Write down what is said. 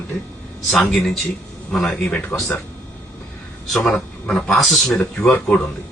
అంటే సాంగి నుంచి మన ఈవెంట్కి వస్తారు. సో మన పాసెస్ మీద QR code ఉంది.